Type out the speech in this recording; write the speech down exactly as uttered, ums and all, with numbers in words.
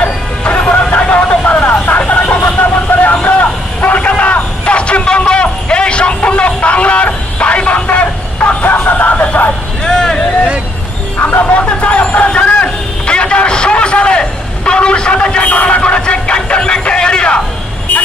চুরি করার জায়গা হতে পারে না। তার কারণে উপস্থাপন করে আমরা কলকাতা, পশ্চিমবঙ্গ, এই সম্পূর্ণ বাংলার ভাই বোনদের পক্ষে আমরা দাঁড়াতে চাই। আমরা বলতে চাই, আপনারা জানেন দুই হাজার ষোলো সালে তনুর সাথে যে ঘটনা ঘটেছে ক্যান্টনমেন্ট এরিয়া।